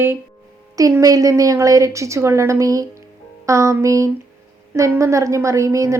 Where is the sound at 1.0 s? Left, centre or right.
Right.